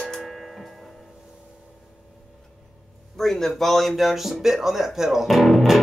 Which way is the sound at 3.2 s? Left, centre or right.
Centre.